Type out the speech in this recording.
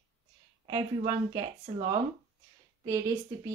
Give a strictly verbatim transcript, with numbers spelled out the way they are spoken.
Everyone gets along. There is to be